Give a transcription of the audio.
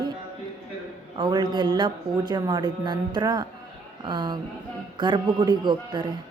ಅವುಗಳಿಗೆಲ್ಲ ಪೂಜೆ ಮಾಡಿದ ನಂತರ ಗರ್ಭಗುಡಿಗೆ ಹೋಗ್ತಾರೆ.